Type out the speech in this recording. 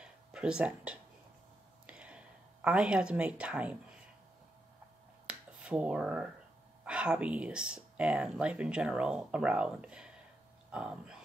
Present. I have to make time for hobbies and life in general around.